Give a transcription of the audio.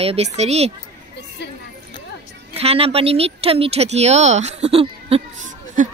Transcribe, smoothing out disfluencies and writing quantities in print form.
बेसरी। खाना पनि मिठो मिठो थियो।